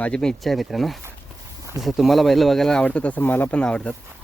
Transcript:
माझी पण इच्छा आहे मित्रांनो, जसं तुम्हाला बैल बघायला आवडतं तसं मला पण आवडतात.